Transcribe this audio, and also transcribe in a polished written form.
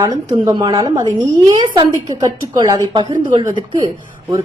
துன்பமானாலும் அதை நீயே சந்திக்க கற்றுக்கொள். அதை பகிர்ந்து கொள்வதற்கு ஒரு